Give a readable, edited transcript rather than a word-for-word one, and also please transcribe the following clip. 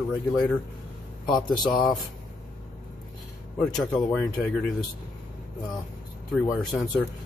Regulator. Pop this off. Already checked all the wire integrity of this 3-wire sensor.